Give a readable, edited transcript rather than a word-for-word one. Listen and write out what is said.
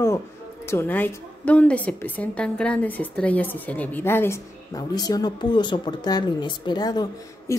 Tonight, donde se presentan grandes estrellas y celebridades. Mauricio no pudo soportar lo inesperado y